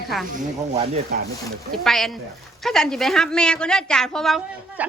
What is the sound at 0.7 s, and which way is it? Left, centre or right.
Speech, centre.